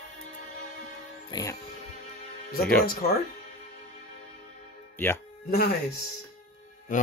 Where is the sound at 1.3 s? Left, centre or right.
Centre.